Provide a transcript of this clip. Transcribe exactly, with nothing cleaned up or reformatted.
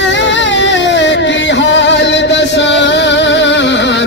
की हाल दसां।